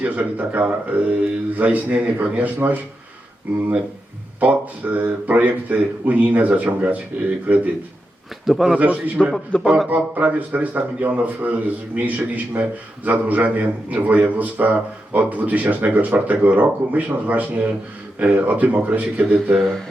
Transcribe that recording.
Jeżeli taka zaistnieje konieczność, pod projekty unijne zaciągać kredyty. Do pana Zeszliśmy po prawie 400 milionów zmniejszyliśmy zadłużenie województwa od 2004 roku, myśląc właśnie o tym okresie, kiedy te